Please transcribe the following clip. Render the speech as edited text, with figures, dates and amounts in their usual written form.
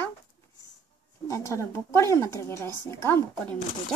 일단 저는 목걸이를 만들기로 했으니까 목걸이를 만들죠.